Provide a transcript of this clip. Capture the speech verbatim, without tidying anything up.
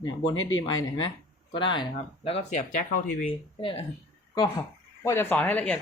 เนี่ยบน HDMI เนี่ยเห็นไหมก็ได้นะครับ แล้วก็เสียบแจ็คเข้าทีวีแค่นี้แหละก็ว่าจะสอนให้ละเอียด